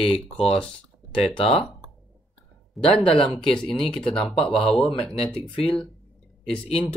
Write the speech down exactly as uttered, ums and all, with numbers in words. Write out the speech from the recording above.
Cos theta. Dan dalam kes ini kita nampak bahawa magnetic field is into.